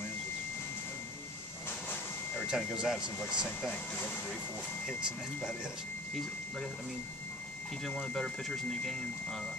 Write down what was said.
Every time he goes out, it seems like the same thing. 2, 3, 4 hits, and that's about it. He's like, I mean, he's been one of the better pitchers in the game.